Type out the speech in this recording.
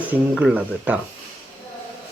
Zinc ഉള്ളത് കേട്ടോ.